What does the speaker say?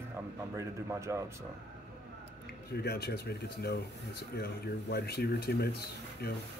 I'm ready to do my job. So you got a chance maybe to get to know, your wide receiver teammates,